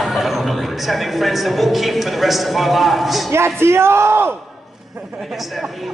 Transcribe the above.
Is having friends that we'll keep for the rest of our lives. Yeah, Tio! I guess that means.